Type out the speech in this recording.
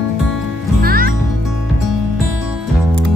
Ha?